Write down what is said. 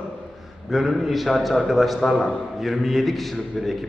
Gönüllü inşaatçı arkadaşlarla 27 kişilik bir ekip.